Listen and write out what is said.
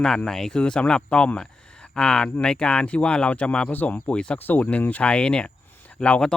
นาดไหนคือสำหรับต้อมอ่ะ ในการที่ว่าเราจะมาผสมปุ๋ยสักสูตรหนึ่งใช้เนี่ย เราก็ต้อง